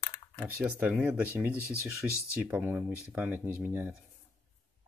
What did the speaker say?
А все остальные до 76, по-моему, если память не изменяет.